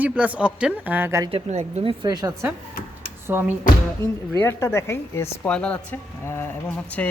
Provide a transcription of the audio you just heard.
Plus octane, গাড়িটা আপনার একদমই ফ্রেশ আছে। সো আমি রেয়ারটা দেখাই, স্পয়লার আছে এবং হচ্ছে।